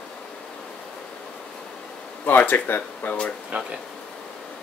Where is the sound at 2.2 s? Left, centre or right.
Left.